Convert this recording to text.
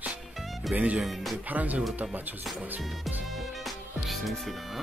매니저 형인데 파란색으로 딱 맞춰서 입고 왔습니다. 역시 센스가.